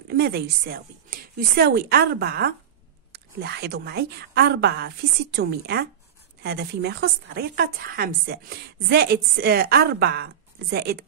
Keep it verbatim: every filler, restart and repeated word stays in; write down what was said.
ماذا يساوي؟ يساوي أربعة، لاحظوا معي، أربعة في ستمائة، هذا فيما يخص طريقة حمزة، زائد أربعة زائد.